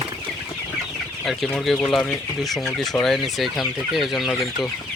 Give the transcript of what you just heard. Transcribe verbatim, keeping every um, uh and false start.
আর কি মুরগিগুলো আমি দুশো মুরগি সরাই নিছি এখান থেকে, এজন্য কিন্তু।